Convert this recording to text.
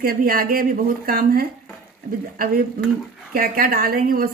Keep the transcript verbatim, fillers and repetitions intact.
अभी आगे अभी बहुत काम है, अभी अभी क्या क्या डालेंगे वो।